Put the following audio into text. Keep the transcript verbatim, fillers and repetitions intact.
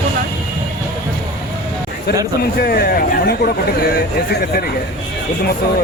Sir, ಇದಕ್ಕೂ ಮುಂಚೆ ಮನವಿ ಕೂಡ ಕೊಟ್ಟಿದ್ರಿ ಎ ಸಿ ಕಚೇರಿಗೆ, ಖುದ್ದು ಮತ್ತು.